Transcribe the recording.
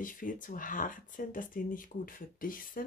Viel zu hart sind, dass die nicht gut für dich sind.